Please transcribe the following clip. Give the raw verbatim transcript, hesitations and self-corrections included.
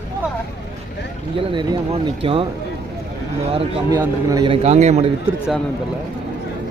இங்கெல்லாம் நிறைய மாடு நிற்கும். இந்த வாரம் கம்மியாக இருந்திருக்குன்னு நினைக்கிறேன். காங்கேய மாடு வித்துருச்சான்னு தெரியல.